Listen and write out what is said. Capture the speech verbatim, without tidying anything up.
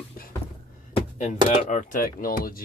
Inverter technology.